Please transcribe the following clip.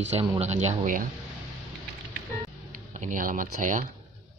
Saya menggunakan Yahoo ya. Ini alamat saya.